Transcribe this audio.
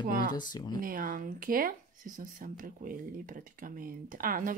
Qua Documentazione. Neanche, se sono sempre quelli praticamente. Ah,